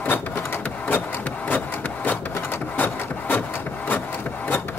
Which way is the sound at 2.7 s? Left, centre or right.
Left.